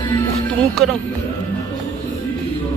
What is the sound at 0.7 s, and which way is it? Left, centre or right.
Speech, centre.